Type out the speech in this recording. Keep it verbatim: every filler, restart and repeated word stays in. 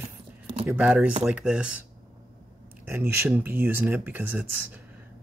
Your battery's like this, and you shouldn't be using it because it's